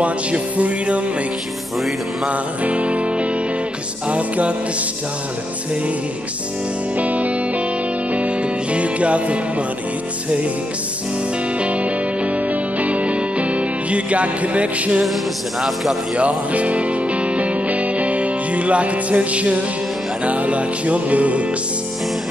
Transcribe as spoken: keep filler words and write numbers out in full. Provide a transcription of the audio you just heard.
Want your freedom, make your freedom mine. 'Cause I've got the style it takes, and you got the money it takes. You got connections and I've got the art. You like attention and I like your looks.